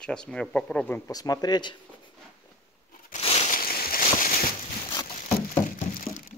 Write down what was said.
Сейчас мы ее попробуем посмотреть.